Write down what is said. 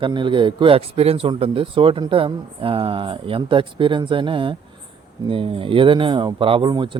కానీ వీళ్ళకి ఎక్కువ ఎక్స్పీరియన్స్ ఉంటుంది. సో ఏంటంటే ఎంత ఎక్స్పీరియన్స్ అయినా ఏదైనా ప్రాబ్లం వచ్చినా.